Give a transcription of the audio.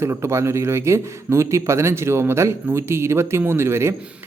ഒട്ടുപാലിന് ഒരു കിലോയ്ക്ക് 115 രൂപ മുതൽ 123 രൂപ വരെ.